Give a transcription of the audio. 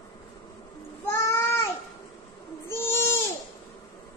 Y, Z.